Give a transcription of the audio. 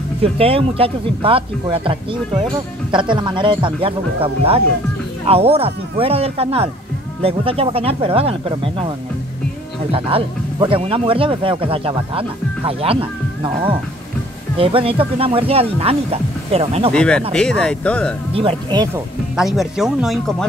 Si usted es un muchacho simpático y atractivo y todo eso, trate la manera de cambiar su vocabulario. Ahora, si fuera del canal, le gusta chabacanear, pero háganlo, pero menos en el canal. Porque una mujer se ve feo que sea chabacana, jayana. No. Es bonito que una mujer sea dinámica, pero menos divertida y todo. Eso, la diversión no incomoda.